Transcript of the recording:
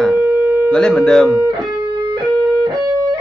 เราเล่นเหมือนเดิม